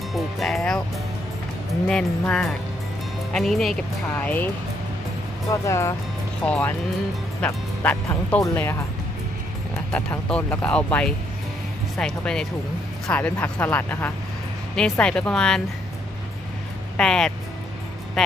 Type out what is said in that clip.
ปลูกแล้ว แน่นมาก อันนี้เนเก็บขาย ก็จะถอนแบบตัดทั้งต้นเลยอะค่ะ ตัดทั้งต้นแล้วก็เอาใบใส่เข้าไปในถุงขายเป็นผักสลัดนะคะ เนใส่ไปประมาณ 8